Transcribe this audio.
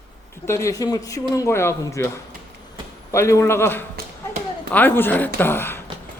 뒷다리에 힘을 키우는 거야, 공주야. 빨리 올라가. 아이고, 잘했다.